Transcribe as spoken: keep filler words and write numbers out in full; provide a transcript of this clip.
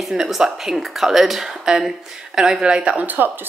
Anything that was like pink coloured, um, and overlaid that on top just.